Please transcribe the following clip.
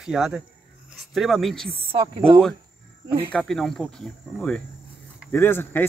Afiada, extremamente Só que boa. Não. Pra me capinar um pouquinho. Vamos ver. Beleza? É isso.